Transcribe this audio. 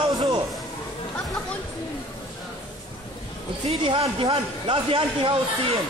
So. Ab nach unten. Und zieh die Hand, die Hand. Lass die Hand nicht ausziehen.